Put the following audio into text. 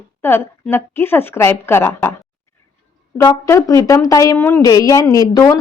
तर नक्की सबस्क्राईब करा. डॉक्टर प्रीतमताई मुंडे यांनी दोन.